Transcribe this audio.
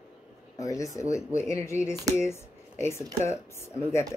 Or is this what energy this is? Ace of Cups. I mean, we got the